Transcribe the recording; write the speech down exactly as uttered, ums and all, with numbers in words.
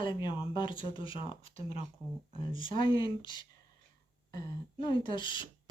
Ale miałam bardzo dużo w tym roku zajęć. No i też